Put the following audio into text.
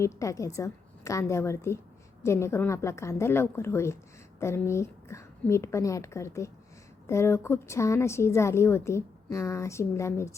मीठ टाकायचं कांद्यावरती, जेणेकरून आपला कांदा लवकर होईल. तर मी मीठ पण ॲड करते. तर खूप छान अशी झाली होती शिमला मिरची.